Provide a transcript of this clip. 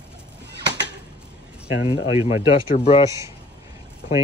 And I'll use my duster brush, clean.